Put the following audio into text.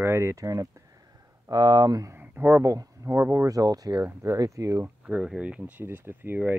Variety of turnip. Horrible, horrible results here. Very few grew here. You can see just a few right.